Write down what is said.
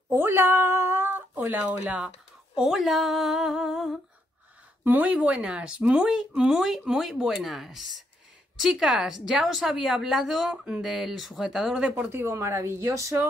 Hola, hola, hola, hola. Muy buenas, muy, muy, muy buenas. Chicas, ya os había hablado del sujetador deportivo maravilloso.